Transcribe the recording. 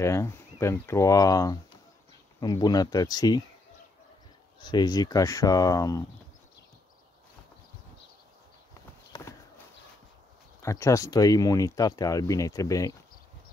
Pentru a îmbunătăți, să zic așa, această imunitate a albinei. Trebuie